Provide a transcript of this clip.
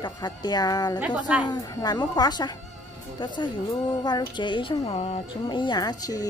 Đọc hạt tiền là tôi sao lại mất khóa sao tôi sao dù vào lúc chế xong rồi chúng mấy nhà chỉ.